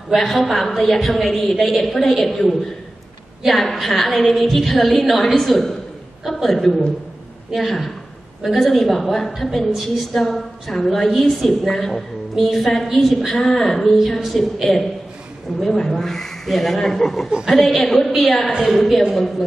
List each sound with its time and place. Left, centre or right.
0.2 s a woman's voice: centre